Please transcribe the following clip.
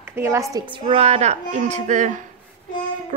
The elastics right up into the